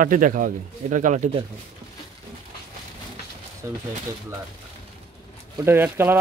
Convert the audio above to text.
কালারটি দেখাও আগে, এটার কালারটি দেখাও। সেম সাইজের ব্ল্যাক, ওটা রেড কালার।